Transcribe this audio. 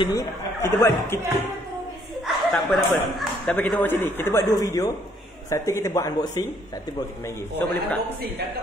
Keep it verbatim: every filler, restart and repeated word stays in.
Ni kita buat kita, tak apa, tak apa. Tak apa, kita buat macam ni. Kita buat dua video. Satu kita buat unboxing, satu baru kita main game. So boleh buka. Unboxing, cakap.